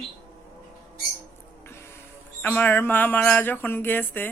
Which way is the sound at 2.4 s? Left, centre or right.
Left.